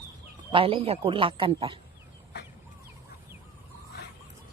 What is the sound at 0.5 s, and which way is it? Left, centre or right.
A man's voice, right.